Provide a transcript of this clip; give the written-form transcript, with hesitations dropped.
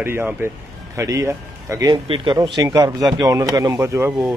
गाड़ी यहाँ पे खड़ी है। अगेन रिपीट कर रहा हूँ, सिंह कार बाजार के ऑनर का नंबर जो है वो।